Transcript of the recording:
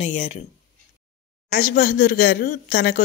అయ్యారు. రాజ్ బహదూర్ గారు తనకు